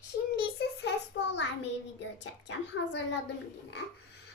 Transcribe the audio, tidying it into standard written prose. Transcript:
Şimdi ise sesli olan bir video çekeceğim. Hazırladım yine.